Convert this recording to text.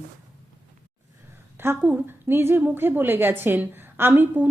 ঠাকুর নিজে মুখে বলে গেছেন, আমি।